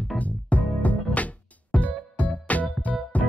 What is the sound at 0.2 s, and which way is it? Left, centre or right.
Music, left.